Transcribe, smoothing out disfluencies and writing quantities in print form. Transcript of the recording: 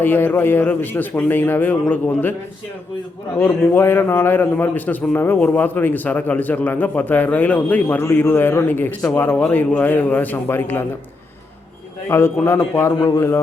5000 ரூபா 5000 ரூபா பிஸ்னஸ் பண்ணிங்கனாவே உங்களுக்கு வந்து ஒரு 3000 4000 அந்த மாதிரி பிஸ்னஸ் பண்ணாவே ஒரு வாரத்தில் நீங்கள் சரக்கு அழிச்சிடலாங்க. 10,000 ரூபாயில வந்து மறுபடியும் 20,000 ரூபா நீங்கள் எக்ஸ்ட்ரா வாரம் வாரம் 20,000 20,000 சம்பாதிக்கலாங்க. அதுக்குண்டான ஃபார்முலாக்கள் எல்லாம்.